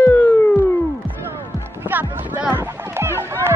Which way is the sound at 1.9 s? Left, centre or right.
Right.